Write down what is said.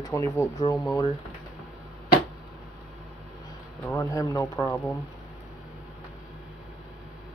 20 volt drill motor. Gonna run him no problem.